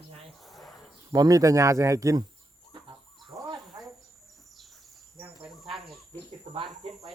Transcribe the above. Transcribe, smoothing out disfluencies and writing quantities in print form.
บ่มีแต่หญ้าสิให้กิน ครับโอ้ยให้ ย่างไปทางเนี่ยกินเทศบาลเก็บไป